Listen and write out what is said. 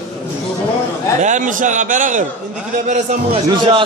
Ber Mişaga ber ağır. Indikida berasan bunga. Mişa.